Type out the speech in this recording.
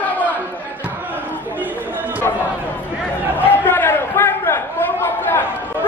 Brother, vibrant, bumbo.